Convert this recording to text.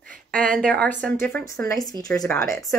And there are some nice features about it. So